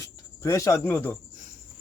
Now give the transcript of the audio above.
Fresh आदमी होतो.